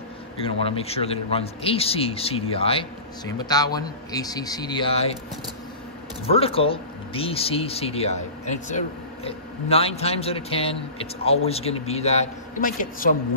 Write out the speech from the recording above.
You're gonna wanna make sure that it runs AC CDI. Same with that one, AC CDI. Vertical DC CDI. And it's 9 times out of 10, it's always gonna be that. You might get some